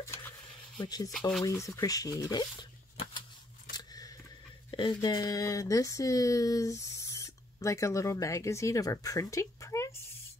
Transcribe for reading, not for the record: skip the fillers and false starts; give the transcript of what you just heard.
which is always appreciated. And then this is like a little magazine of our printing press.